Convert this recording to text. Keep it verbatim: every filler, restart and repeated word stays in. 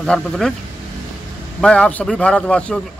प्रधान प्रतिनिधि। मैं आप सभी भारतवासियों।